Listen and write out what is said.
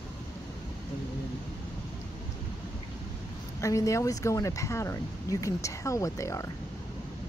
I mean, they always go in a pattern. You can tell what they are.